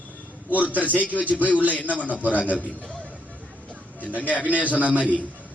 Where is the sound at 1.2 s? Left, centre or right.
Right.